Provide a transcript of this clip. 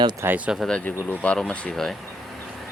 থাই সফেদা যেগুলো 12 মাসই হয়।